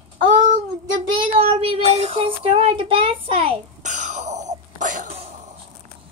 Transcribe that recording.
Oh, the big army man, because they're on the bad side.